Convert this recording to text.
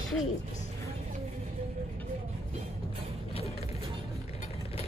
Sheets.